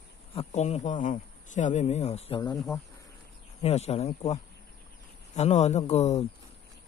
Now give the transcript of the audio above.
啊，公花哈，下面没有小兰花，没有小南瓜，然后那个。